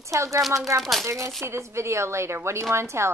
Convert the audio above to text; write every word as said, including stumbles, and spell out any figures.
Tell Grandma and Grandpa they're gonna see this video later. What do you want to tell